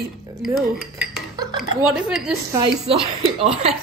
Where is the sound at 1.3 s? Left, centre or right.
Centre.